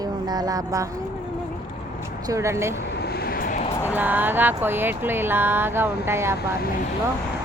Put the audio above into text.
ఉండాలా అబ్బా. చూడండి, ఇలాగా కొయ్యేట్లు ఇలాగా ఉంటాయి అపార్ట్మెంట్లో.